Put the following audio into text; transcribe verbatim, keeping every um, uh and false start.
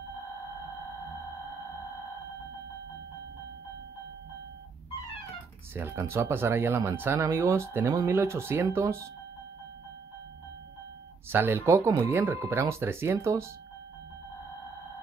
Se alcanzó a pasar allá la manzana, amigos. Tenemos mil ochocientos. Sale el coco, muy bien, recuperamos trescientos.